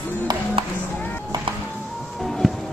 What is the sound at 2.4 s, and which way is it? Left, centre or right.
Music, centre.